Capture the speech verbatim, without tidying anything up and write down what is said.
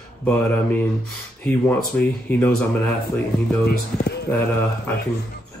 But, I mean, he wants me. He knows I'm an athlete, and he knows that uh, I can.